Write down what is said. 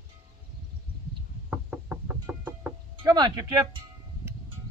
Come on, Chip Chip.